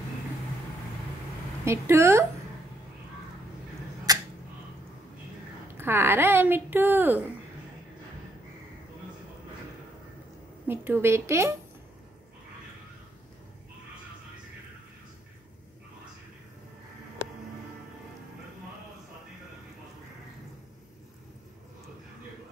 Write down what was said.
मिट्टू खा रहा है? मिट्टू, मिट्टू बेटे।